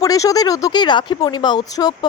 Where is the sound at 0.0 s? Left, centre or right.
Centre.